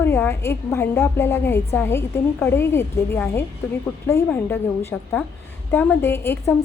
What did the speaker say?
करूया, एक भांडं आपल्याला घ्यायचं आहे. इथे मी कढई घेतलेली आहे, तुम्ही कुठलंही भांडं घेऊ शकता. त्यामध्ये एक चमचा.